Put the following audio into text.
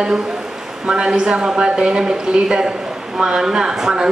మన Nizamabad dynamic leader మా అన్న మన.